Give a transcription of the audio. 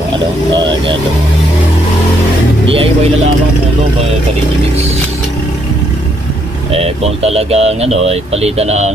Ano, ganito. DIY na lamang po ito, mga ka-DJ Mix. Eh, kung talagang ano, ay palitan ng